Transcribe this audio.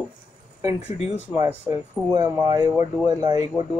introduce myself. Who am I? What do I like? What do